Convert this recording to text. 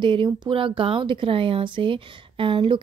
दे रही हूँ, पूरा गांव दिख रहा है यहाँ से। And look.